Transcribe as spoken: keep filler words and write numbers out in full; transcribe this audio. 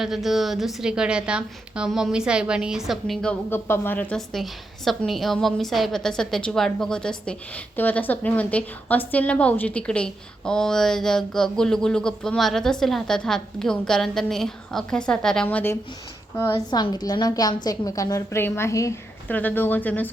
आता दु दुसरीकडे आता मम्मी साहेब आणि सपनी ग गप्पा मारत असते. सपनी मम्मी साहेब आता सत्याची वाट बघत असते. तेव्हा आता सपनी म्हणते, असतील ना भाऊजी तिकडे, ग गुलू गुलू गप्पा मारत असतील हातात हात घेऊन, कारण त्यांनी अख्ख्या साताऱ्यामध्ये सांगितलं ना की आमचं एकमेकांवर प्रेम आहे. तर आता दोघंजणं.